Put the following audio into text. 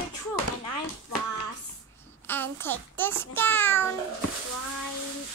True, and I'm fast. And take this gown. Flying.